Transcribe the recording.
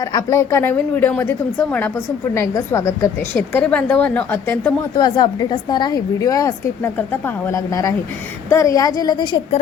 आपल्या एका नवीन व्हिडिओमध्ये तुमचं मनापासून पुन्हा एकदा स्वागत करते. शेतकरी बांधवांना अत्यंत महत्त्वाचा अपडेट असणार आहे. व्हिडिओ हा स्किप न करता पाहावा लागणार आहे. तर या जिल्ह्यातील शेतकऱ्यांना.